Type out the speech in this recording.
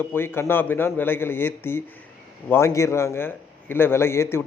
போய் கண்ணா பின்னான்னு விலைகளை ஏற்றி வாங்கிடுறாங்க, இல்லை விலை ஏற்றி.